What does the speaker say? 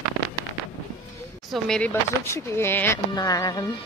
सो मेरी बस रुक चुकी है and I am